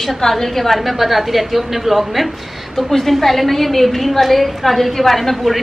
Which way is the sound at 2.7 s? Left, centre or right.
Centre.